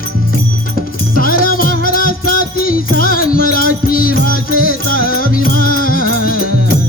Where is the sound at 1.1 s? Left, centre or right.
Left.